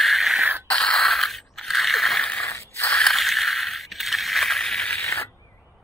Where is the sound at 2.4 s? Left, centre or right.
Left.